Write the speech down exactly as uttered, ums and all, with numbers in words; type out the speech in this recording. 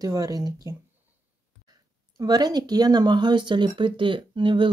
Вареники. Вареники я намагаюся ліпити невеликими.